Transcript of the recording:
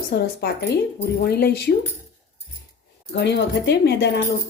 સરસ પાતળી પૂરી વણી લઈશું. ઘણી વખતે મેદાના લોટ.